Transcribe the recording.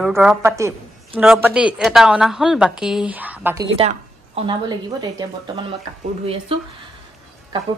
আৰু দৰৱ পাতি এটা অনা হ'ল, বাকীকেইটা অনাব লাগিব। তো এতিয়া বৰ্তমান মই কাপোৰ ধুই আছোঁ। কাপোৰ।